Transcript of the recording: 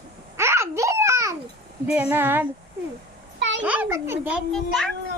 देणार.